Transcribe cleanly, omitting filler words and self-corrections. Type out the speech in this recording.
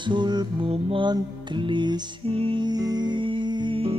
Sul mu mantli siin.